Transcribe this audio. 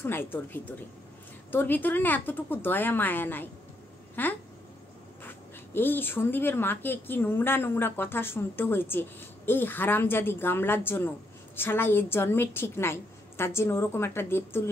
নাই তোর ভিতরে, তোর ভিতরে না এতটুকু দয়া মায়া নাই। হ্যাঁ, এই সন্দীপের মাকে কি নোংরা নোংরা কথা শুনতে হয়েছে এই হারামজাদি গামলার জন্য। শালা এর জন্মের ঠিক নাই, তার জন্য ওরকম একটা দেবতুল্য।